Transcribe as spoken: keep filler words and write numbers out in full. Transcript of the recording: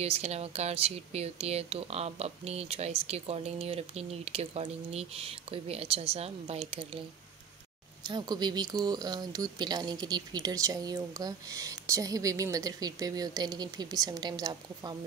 इसके अलावा car seat भी होती है। तो आप अपनी चॉइस के अकॉर्डिंगली और अपनी नीड के अकॉर्डिंगली कोई भी अच्छा सा बाय कर लें। आपको बेबी को दूध पिलाने के लिए फीडर चाहिए होगा, चाहे baby mother feed पे भी होता है, लेकिन फिर भी समटाइम्स आपको फार्मूला।